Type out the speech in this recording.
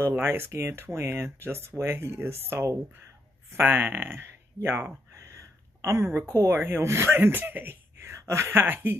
Light-skinned twin just swear he is so fine, y'all. I'm gonna record him one day of how he